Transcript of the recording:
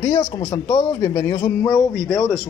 Días, ¿cómo están todos? Bienvenidos a un nuevo video de su